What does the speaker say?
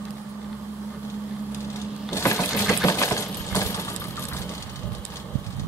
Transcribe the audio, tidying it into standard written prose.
(no speech)